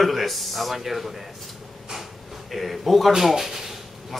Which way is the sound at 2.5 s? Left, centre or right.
Centre.